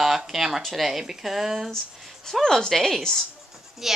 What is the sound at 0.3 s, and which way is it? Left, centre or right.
Speech, centre.